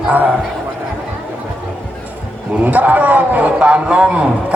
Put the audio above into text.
หมุนตามลม ปลิวตามลม